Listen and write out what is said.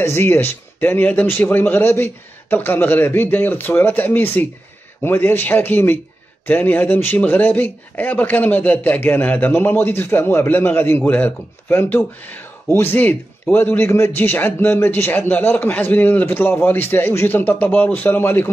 زياش ثاني هذا ماشي vrai مغربي. تلقى مغربي داير التصويره تاع ميسي وما دايرش حكيمي، ثاني هذا ماشي مغربي. يا برك أنا هذا تاع كان هذا normalement غادي تفهموها بلا ما غادي نقولها لكم، فهمتوا؟ وزيد وهادو اللي ما تجيش عندنا ما تجيش عندنا، على راكم حاسبين أنا رفدت la valise تاعي وجيت نطبطب السلام عليكم.